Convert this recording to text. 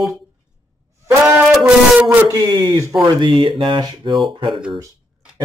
Fabbro rookies for the Nashville Predators.